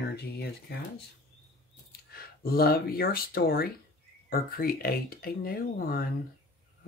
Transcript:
Energy is, guys. Love your story or create a new one.